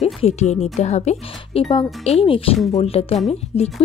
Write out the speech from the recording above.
ফেটিয়ে নিতে হবে এবং এই মিক্সিং বোলটাতে আমি লিকুইড